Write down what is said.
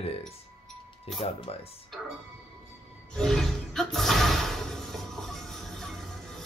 It is. Take out device.